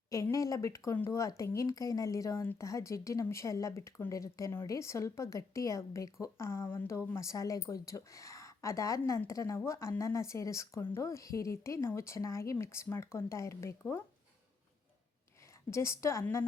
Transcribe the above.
ಎಣ್ಣೆ ಎಲ್ಲ ಬಿಟ್ಕೊಂಡು ಆ ತೆಂಗಿನಕಾಯಿನಲ್ಲಿರೋವಂತಹ ಜಿಡ್ಡಿನ ಅಂಶ ಎಲ್ಲ ಬಿಟ್ಕೊಂಡಿರುತ್ತೆ ನೋಡಿ. ಸ್ವಲ್ಪ ಗಟ್ಟಿಯಾಗಬೇಕು ಆ ಒಂದು ಮಸಾಲೆ ಗೊಜ್ಜು. ಅದಾದ ನಂತರ ನಾವು ಅನ್ನನ ಸೇರಿಸ್ಕೊಂಡು ಈ ರೀತಿ ನಾವು ಚೆನ್ನಾಗಿ ಮಿಕ್ಸ್ ಮಾಡ್ಕೊತಾ ಇರಬೇಕು. ಜಸ್ಟ್ ಅನ್ನನ.